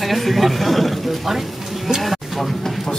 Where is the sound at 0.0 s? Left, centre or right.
Centre.